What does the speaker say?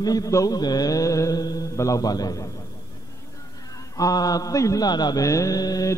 မီး30 ဘယ်လောက်ပါလဲ။ အာသိလှတာပဲ။